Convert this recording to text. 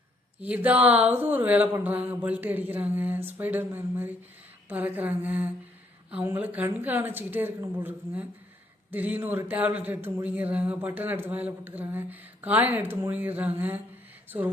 ஏதாவது ஒரு வேலை பண்ணுறாங்க, பல்ட்டி அடிக்கிறாங்க, ஸ்பைடர் மேன் மாதிரி பறக்கிறாங்க. அவங்கள கண்காணிச்சிக்கிட்டே இருக்கணும் போல் இருக்குங்க. திடீர்னு ஒரு டேப்லெட் எடுத்து முழுங்கிடுறாங்க, பட்டன் எடுத்து வாயில் போட்டுக்கிறாங்க, காயின் எடுத்து முழுங்கிடுறாங்க. ஸோ.